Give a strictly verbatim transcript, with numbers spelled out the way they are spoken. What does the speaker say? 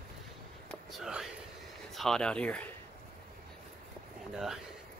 So it's hot out here, and uh,